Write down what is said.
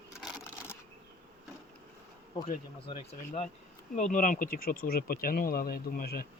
Поглядімо зараз, як це виглядає. Ми одну рамку тільки що це вже потягнули, але я думаю, що.